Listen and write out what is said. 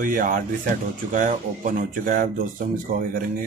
तो ये hard reset हो चुका है, ओपन हो चुका है। अब दोस्तों हम इसको आगे करेंगे।